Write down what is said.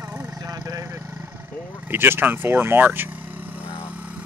How old is John David? 4. He just turned 4 in March. Wow.